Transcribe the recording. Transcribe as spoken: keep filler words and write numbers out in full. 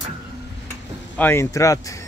A intrat.